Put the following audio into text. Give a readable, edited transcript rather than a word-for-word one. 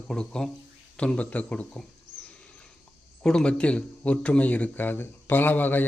கொடுக்கும், துன்பத்தை கொடுக்கும். குடும்பத்தில் ஒற்றுமை இருக்காது. பல வகை.